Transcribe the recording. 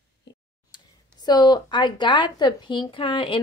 So I got the pink kind, and